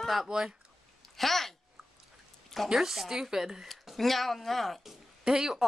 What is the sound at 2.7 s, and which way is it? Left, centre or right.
Speech, centre.